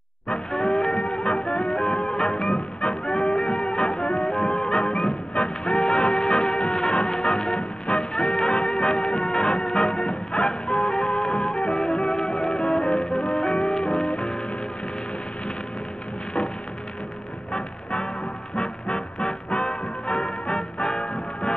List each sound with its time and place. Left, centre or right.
0.5 s music: left
17.5 s music: left